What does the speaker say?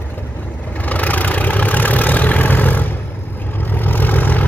(no speech)